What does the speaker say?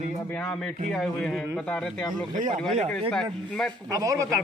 अब यहाँ अमेठी आए हुए हैं, बता रहे थे आप लोग पारिवारिक रिश्ता है। मैं अब और बता।